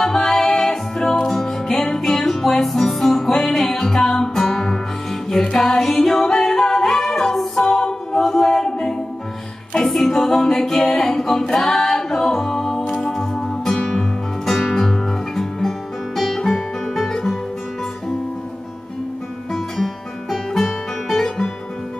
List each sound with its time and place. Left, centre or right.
0.0 s music: centre
9.8 s a capella: centre
12.8 s music: left
13.1 s music: centre
19.5 s music: centre